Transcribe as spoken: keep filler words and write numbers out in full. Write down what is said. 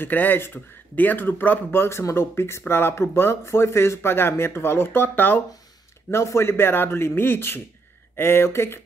De crédito, dentro do próprio banco, você mandou o Pix para lá pro banco, foi, fez o pagamento do valor total, não foi liberado o limite. É, o que que